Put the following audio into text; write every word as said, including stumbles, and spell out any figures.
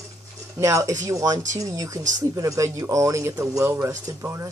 Now, if you want to, you can sleep in a bed you own and get the well-rested bonus.